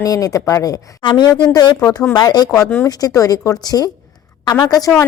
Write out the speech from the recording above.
নিতে পারে। আমিও কিন্তু এই প্রথমবার এই কদম মিষ্টি তৈরি করছি। আমার কাছেও।